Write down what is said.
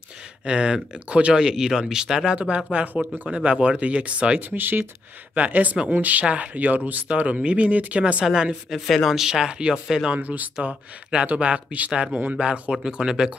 کجای ایران بیشتر رعد و برق برخورد می‌کنه و وارد یک سایت می‌شید و اسم اون شهر یا روستا رو می‌بینید که مثلا فلان شهر یا فلان روستا رعد و برق بیشتر به اون برخورد می‌کنه، به.